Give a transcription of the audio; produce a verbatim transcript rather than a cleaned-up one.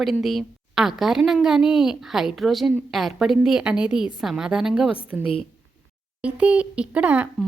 పడింది? ఆ కారణంగానే హైడ్రోజన్ ఏర్పడింది అనేది సమాధానంగా వస్తుంది. అయితే ఇక్కడ.